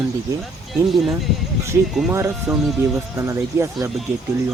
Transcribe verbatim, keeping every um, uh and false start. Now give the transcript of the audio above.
ಇಂದಿನ ಶ್ರೀ ಕುಮಾರಸ್ವಾಮಿ ದೇವಸ್ಥಾನದ ಇತಿಹಾಸದ ಬಗ್ಗೆ ತಿಳಿಯೋಣ.